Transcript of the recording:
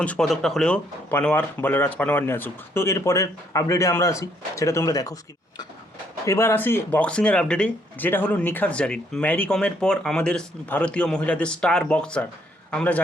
পদকটা হলেও পানোয়ার, বলরাজ পানোয়ার নিয়ে আসুক। তো এরপরের আপডেটে আমরা আসি, সেটা তোমরা দেখো। এবার আসি বক্সিংয়ের আপডেটে, যেটা হলো নিখাত জারিন, ম্যারি কমের পর আমাদের ভারতীয় মহিলাদের স্টার বক্সার। আমরা।